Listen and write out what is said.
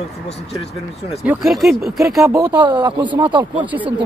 Frumos să-mi cereți permisiune să Eu cred că a băut, a consumat alcool, ce se întâmplă?